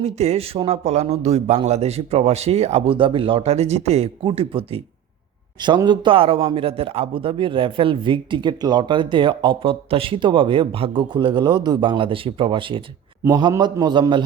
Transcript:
জমিতে সোনা পলানো দুই বাংলাদেশি প্রবাসী Abu Dhabi lottery জিতে কোটিপতি। সংযুক্ত আরব আমিরাতের আবুধাবির raffle big ticket লটারিতে অপ্রত্যাশিতভাবে ভাগ্য খুলে গেল দুই বাংলাদেশি প্রবাসীর। মোহাম্মদ মোজাম্মেল।